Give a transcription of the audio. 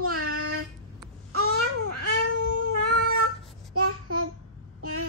Nhà em ăn.